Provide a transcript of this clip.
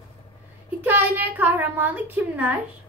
Hikayelerin kahramanı kimler?